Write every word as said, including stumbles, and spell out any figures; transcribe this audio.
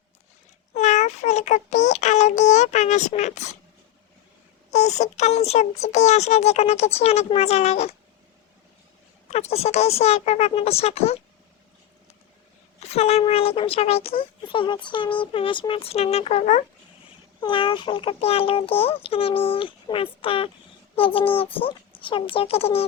লাউ, ফুলকপি, আলু দিয়ে পাঙাশ মাছ। এই শীতকালীন সবজি দিয়ে আসলে যে কোনো কিছু অনেক মজা লাগে। আজকে সেটাই শেয়ার করবো আপনাদের সাথে। আসসালামু আলাইকুম সবাইকে। আজকে হচ্ছে আমি পাঙাশ মাছ রান্না করব লাউ, ফুলকপি, আলু দিয়ে। এখানে আমি মাছটা ভেজে নিয়েছি, সবজিও কেটে নিয়েছি।